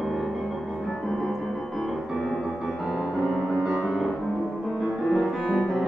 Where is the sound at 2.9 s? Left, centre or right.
Centre.